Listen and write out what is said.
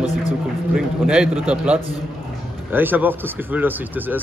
Was die Zukunft bringt. Und hey, dritter Platz. Ja, ich habe auch das Gefühl, dass sich das